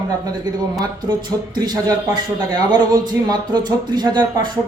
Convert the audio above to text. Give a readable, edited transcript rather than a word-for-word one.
আমরা আপনাদেরকে দেবো মাত্র 36,500 টাকায়। আবারও বলছি, মাত্র 36,500।